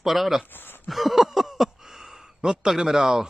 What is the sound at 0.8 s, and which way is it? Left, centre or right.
Speech, centre.